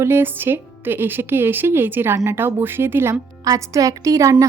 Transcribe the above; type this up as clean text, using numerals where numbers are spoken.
চলে এসছে। তো এসেই এই যে রান্নাটাও বসিয়ে দিলাম। আজ তো একটিই রান্না।